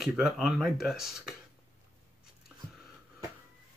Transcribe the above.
Keep that on my desk.